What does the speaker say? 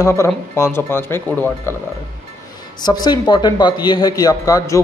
यहाँ पर हम 505 में एक वुडवर्ड का लगा रहे हैं। सबसे इंपॉर्टेंट बात यह है कि आपका जो